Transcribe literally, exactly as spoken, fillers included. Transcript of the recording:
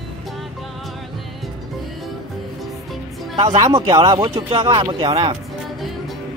Tạo dáng một kiểu nào, bố chụp cho các bạn một kiểu nào.